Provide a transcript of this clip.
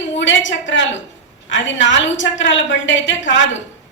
మూడే చక్రాలు, అది 4 చక్రాల బండి అయితే కాదు.